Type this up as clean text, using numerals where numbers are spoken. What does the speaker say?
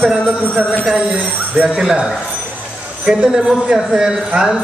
Esperando cruzar la calle de aquel lado. ¿Qué tenemos que hacer antes?